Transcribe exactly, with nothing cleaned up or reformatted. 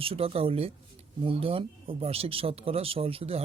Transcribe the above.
টাকা হলে মূলধন ও বার্ষিক শতকরা সরল সুদের।